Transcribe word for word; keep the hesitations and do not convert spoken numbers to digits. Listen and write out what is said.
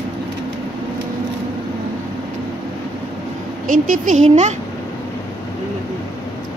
Inti fi hina?